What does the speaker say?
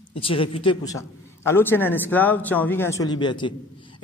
Li ti repite pou sa. Alor, ti ena enn esklav, ti anvi gagn so liberte.